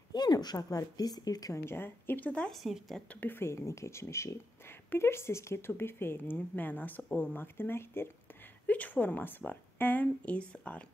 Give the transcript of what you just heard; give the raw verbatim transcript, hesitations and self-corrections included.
Yenə uşaqlar, biz ilk öncə ibtidai sinifdə to be feilini keçmişik. Bilirsiniz ki, to be feilinin mənası olmaq deməkdir. Üç forması var. Am, is, are.